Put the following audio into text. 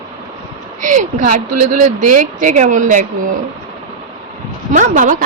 ঘাট তুলে তুলে দেখছে কেমন দেখো। মা বাবা।